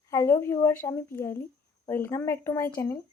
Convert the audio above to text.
Hello viewers, আমি Piyali. Welcome back to my channel.